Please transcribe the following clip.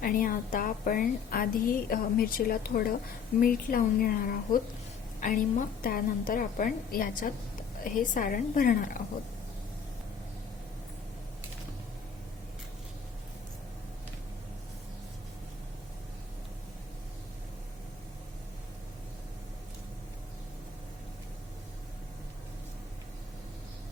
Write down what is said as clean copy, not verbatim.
आणि आता आपण आधी मिरचीला थोडं मीठ लावून घेणार आहोत आणि मग त्यानंतर आपण याच्यात हे सारण भरणार आहोत.